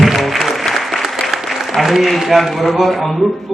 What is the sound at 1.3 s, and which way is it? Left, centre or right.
Applause, centre.